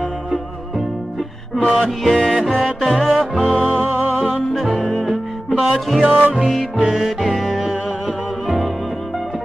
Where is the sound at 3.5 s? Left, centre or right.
Right.